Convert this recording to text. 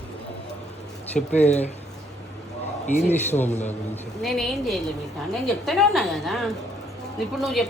చెప్పే, ఏం చేసినావు మమ్మీ నా గురించి? నేనేం చేయలేదు బేటా, నేను చెప్తూనే ఉన్నా కదా. ఇప్పుడు నువ్వు.